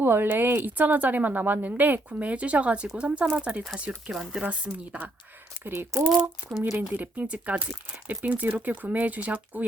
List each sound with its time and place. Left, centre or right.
0.0 s a woman's voice: right
4.1 s speech: centre
4.4 s a woman's voice: right
5.6 s a woman's voice: right